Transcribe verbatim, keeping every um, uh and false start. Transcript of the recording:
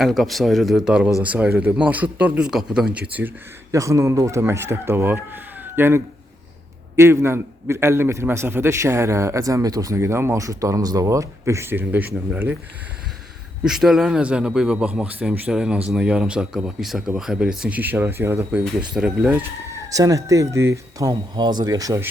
Əl qapısı ayrıdır, darvazası ayrıdır. Marşrutlar düz qapıdan keçir. Yaxınlığında orta məktəb də var. Yəni evlə bir əlli metr məsafədə şəhərə, Əcəm metrosuna gedən marşrutlarımız da var. beş yüz iyirmi beş nömrəli. Müştərilərin nəzərinə bu evə baxmaq istəyən müştəri ən azından yarım saat qabaq, bir saat qabaq xəbər etsin ki, şərait yaradaq bu evi göstərə bilək. Sənədli evdir, tam hazır yaşayışlı.